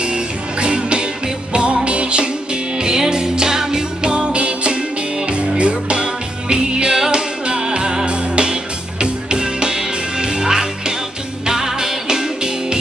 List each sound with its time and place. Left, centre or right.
0.0 s music: right
2.8 s music: right
4.0 s music: right
6.5 s music: right